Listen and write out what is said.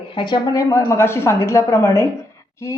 ह्याच्यामध्ये मगाशी सांगितल्याप्रमाणे ही.